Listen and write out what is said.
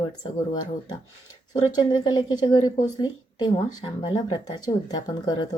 शेवटचा गुरुवार होता. सुरतचंद्रिका लेकीच्या घरी पोहोचली तेव्हा श्यामबाला व्रताचे उद्यापन करत.